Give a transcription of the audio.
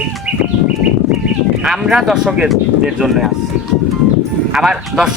আমরা দর্শকদের জন্য আসছি, আবার দর্শক।